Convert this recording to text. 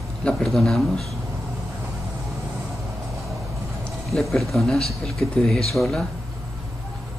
¿La perdonamos? ¿Le perdonas el que te deje sola?